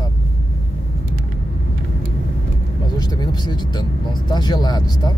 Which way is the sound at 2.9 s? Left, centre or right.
Centre.